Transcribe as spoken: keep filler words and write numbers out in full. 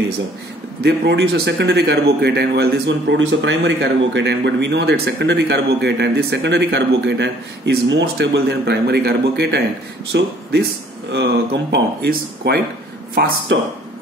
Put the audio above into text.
They produce a secondary carbocation while this one produce a primary carbocation, but we know that secondary carbocation, this secondary carbocation is more stable than primary carbocation. So this uh, compound is quite faster.